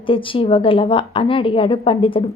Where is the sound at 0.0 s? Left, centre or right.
Left.